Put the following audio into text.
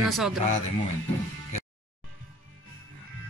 Nosotros. Espérate un momento.